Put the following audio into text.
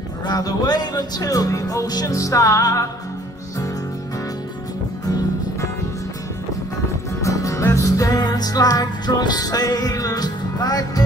Ride the wave until the ocean stops. Let's dance like drunk sailors, like.